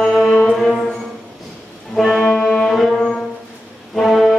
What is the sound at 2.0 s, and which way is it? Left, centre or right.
Music, centre.